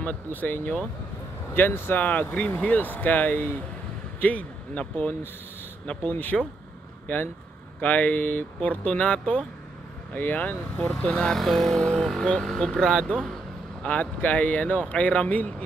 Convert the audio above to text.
Po sa inyo. Diyan sa Green Hills kay Jade Naponcio. Yan, kay Fortunato. Ayan, Fortunato Cobrado at kay Ramil.